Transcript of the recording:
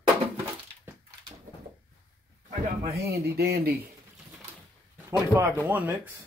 I got my handy dandy 25-to-1 mix.